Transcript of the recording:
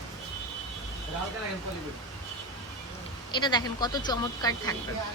এটা দেখেন কত চমৎকার থাকবে।